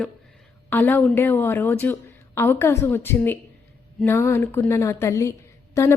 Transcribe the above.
అలా ఉండే ఓ రోజు అవకాశం వచ్చింది. నా అనుకున్న నా తల్లి తన